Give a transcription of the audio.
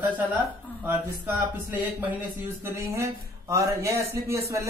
पता चला और जिसका आप पिछले एक महीने से यूज कर रही हैं। और यह एस्क्लेपियस।